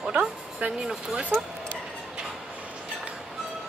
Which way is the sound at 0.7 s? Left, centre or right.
Centre.